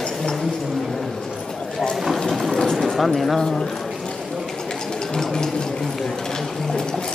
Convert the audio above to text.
翻嚟啦。